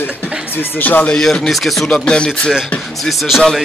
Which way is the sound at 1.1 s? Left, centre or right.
Centre.